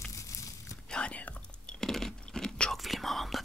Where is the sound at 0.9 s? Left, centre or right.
Left.